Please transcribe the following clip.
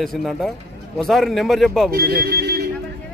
చేసిందంట. ఒకసారి నెంబర్ చెప్పు బాబు మీది.